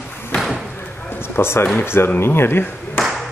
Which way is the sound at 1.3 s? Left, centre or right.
Left.